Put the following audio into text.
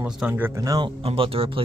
Almost done dripping out. I'm about to replace